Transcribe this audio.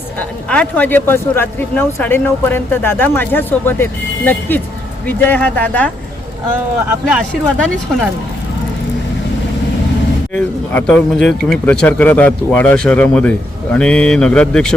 8 वाजेपासून रात्री 9, 9:30पर्यंत दादा माझ्यासोबत आहेत. नक्कीच विजय हा दादा आपल्या आशीर्वादानेच होणार आहे. आता म्हणजे तुम्ही प्रचार करत आहात वाडा शहरामध्ये आणि नगराध्यक्ष.